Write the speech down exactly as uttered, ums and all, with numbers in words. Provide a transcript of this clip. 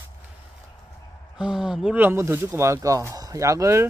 아, 물을 한번 더 줄까 말까. 약을.